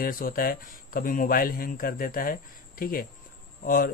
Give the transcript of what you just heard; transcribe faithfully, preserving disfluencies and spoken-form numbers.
से होता है, कभी मोबाइल हैंग कर देता है, ठीक है। और।